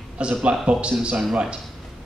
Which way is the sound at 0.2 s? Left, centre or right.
Right.